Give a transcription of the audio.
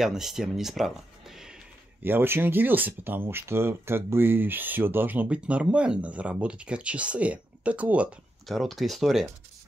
Явно система неисправна. Я очень удивился, потому что как бы все должно быть нормально, заработать как часы. Так вот, короткая история.